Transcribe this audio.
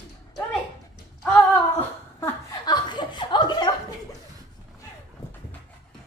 Ruby. Oh. Okay.